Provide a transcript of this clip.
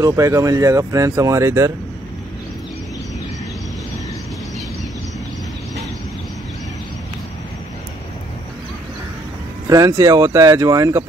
रुपए का मिल जाएगा फ्रेंड्स हमारे इधर। फ्रेंड्स यह होता है अजवाइन का।